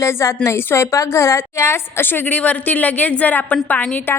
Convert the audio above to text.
जात नाही. स्वयंपाकघरात गॅस शेगडीवरती लगेच जर आपण पाणी टाक.